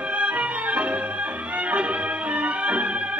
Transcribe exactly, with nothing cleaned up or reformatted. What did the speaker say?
(no speech)